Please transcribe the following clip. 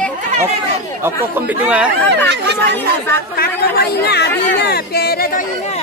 Okko okkom bidung? Pakkom oyingé, adingé, pere doyingé.